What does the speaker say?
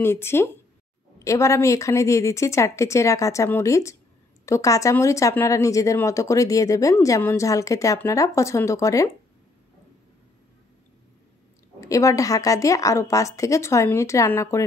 নিচ্ছি। এবার আমি এখানে দিয়ে দিচ্ছি 4টে চেরা কাঁচামরিচ। তো কাঁচামরিচ আপনারা নিজেদের মতো করে দিয়ে দেবেন, যেমন ঝাল খেতে আপনারা পছন্দ করেন। এবার ঢাকা দিয়ে আরও 5 থেকে 6 মিনিট রান্না করে।